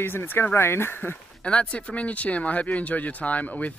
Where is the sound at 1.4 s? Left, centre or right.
Centre.